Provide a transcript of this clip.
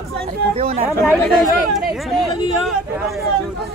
कुठे होणार?